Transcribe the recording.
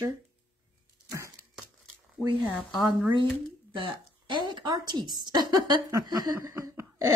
We have Henri, the egg artiste.